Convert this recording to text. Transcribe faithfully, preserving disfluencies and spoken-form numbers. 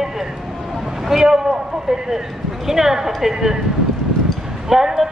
ず、服用もさせず、避難させず、何の。